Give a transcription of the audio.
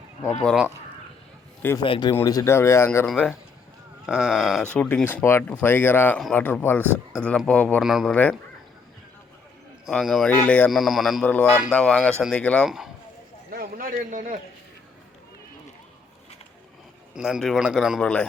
போக போகிறோம். Tea factory முடிச்சுட்டு அப்படியே அங்கேருந்து shooting spot, Pykara water falls இதெல்லாம் போக போகிறோம் நண்பர்களே. வாங்க, வழியில் யாருன்னா நம்ம நண்பர்கள் வந்தால் வாங்க, சந்திக்கலாம். நன்றி, வணக்கம் நண்பர்களே.